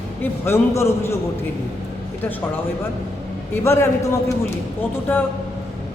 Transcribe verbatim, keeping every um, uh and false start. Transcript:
এই ভয়ঙ্কর অভিযোগ ওঠেনি, এটা সরাও। এবার এবারে আমি তোমাকে বলি কতটা।